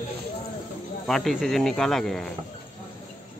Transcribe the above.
Party से जो निकाला गया है।